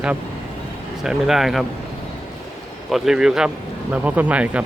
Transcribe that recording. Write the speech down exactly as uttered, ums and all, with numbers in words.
ครับ ใช้ไม่ได้ครับ กดรีวิวครับ แล้วพบกันใหม่กับ